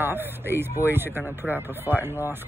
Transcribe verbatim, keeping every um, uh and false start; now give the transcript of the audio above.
These boys are going to put up a fight in the last.